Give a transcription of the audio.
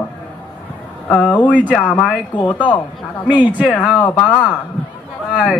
有一食买果冻、蜜饯还有芭乐，来。